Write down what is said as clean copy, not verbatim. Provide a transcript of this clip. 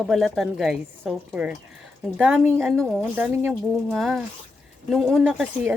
Balatan guys, super. Ang daming ano oh, ang daming niyang bunga. Nung una kasi.